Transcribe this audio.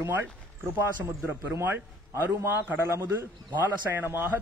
Perumal, கிருபாசமுத்திர Perumal அருமா கடலமுது பாலசயனமாக.